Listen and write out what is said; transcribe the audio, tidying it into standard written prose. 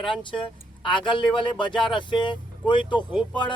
હેરાન છે. આગળ લેવલે બજાર હશે કોઈ તો હું પણ.